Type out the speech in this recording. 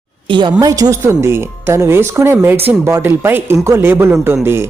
ఈ అమ్మాయి చూస్తుంది, తను వేసుకునే మెడిసిన్ బాటిల్ పై ఇంకో లేబుల్ ఉంటుంది.